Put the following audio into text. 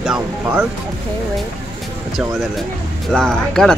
Down part. Ok, wait. Facciamo vedere la.